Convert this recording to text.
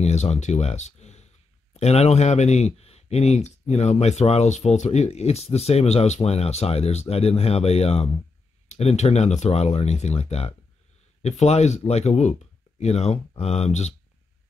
Is on 2S. And I don't have any, you know, my throttle's full. It's the same as I was flying outside. I didn't have a, I didn't turn down the throttle or anything like that. It flies like a whoop, you know, just.